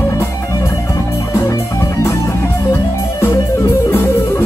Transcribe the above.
(no speech)